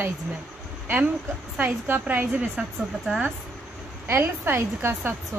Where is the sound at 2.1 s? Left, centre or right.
Right.